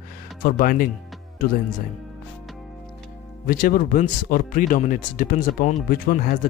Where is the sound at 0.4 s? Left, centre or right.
Left.